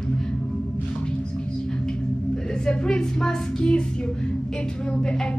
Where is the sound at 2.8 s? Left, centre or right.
Centre.